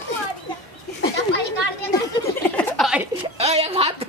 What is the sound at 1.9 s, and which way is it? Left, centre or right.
Speech, centre.